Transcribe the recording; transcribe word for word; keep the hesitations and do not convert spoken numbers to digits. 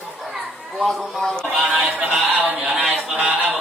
ఉపవాసం ఉన్న వారు. అపానాయ స్వాహ, ఓం యానాయ స్వాహ.